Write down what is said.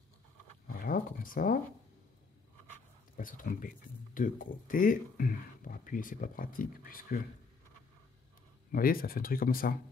Voilà, comme ça. On va pas se tromper de côté. Pour appuyer, c'est pas pratique puisque, vous voyez, ça fait un truc comme ça.